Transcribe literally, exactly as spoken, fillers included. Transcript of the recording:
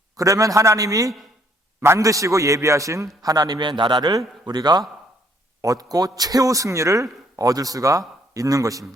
그러면 하나님이 만드시고 예비하신 하나님의 나라를 우리가 얻고 최후 승리를 얻을 수가 있는 것입니다.